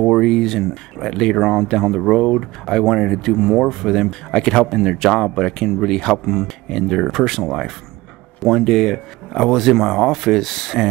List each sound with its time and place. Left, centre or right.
0.0 s speech: centre
2.0 s speech: centre
3.5 s speech: centre
4.3 s speech: centre
4.6 s speech: centre